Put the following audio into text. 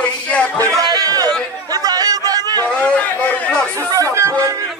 He right here. He right here, baby. Lady Lux, what's up, boy?